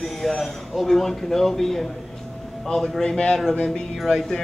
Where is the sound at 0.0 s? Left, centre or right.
Centre.